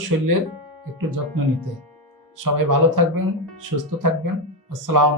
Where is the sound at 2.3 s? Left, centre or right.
Right.